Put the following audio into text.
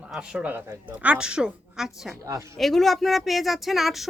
800 টাকা থাকবে। 800। আচ্ছা, এগুলো আপনারা পেয়ে যাচ্ছেন 800।